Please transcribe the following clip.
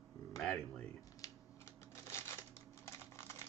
Mattingly.